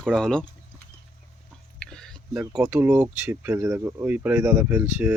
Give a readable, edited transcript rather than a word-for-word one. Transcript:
করা হলো। দেখো কত লোক ছিপ ফেলছে, দেখো ওই পারে দাদা ফেলছে।